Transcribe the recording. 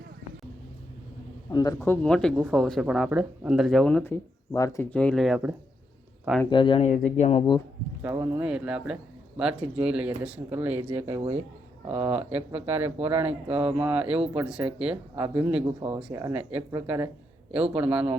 અંદર ખૂબ મોટી ગુફાઓ છે, પણ આપણે અંદર જવું નથી, બહારથી જ જોઈ લઈએ આપણે, કારણ કે અજાણી જગ્યામાં બહુ જવાનું નહીં, એટલે આપણે બહારથી જ જોઈ લઈએ, દર્શન કરી લઈએ જે કંઈ હોય. એક પ્રકારે પૌરાણિકમાં એવું પણ છે કે આ ભીમની ગુફાઓ છે અને એક પ્રકારે એવું પણ માનવામાં.